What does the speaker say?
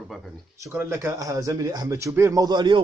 شكرا لك زميلي أحمد شوبير. موضوع اليوم.